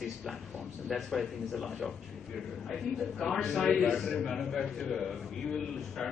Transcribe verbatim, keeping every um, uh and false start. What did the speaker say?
These platforms, and that's why I think it's a large opportunity. I think the car side is Battery manufacturer, he will start.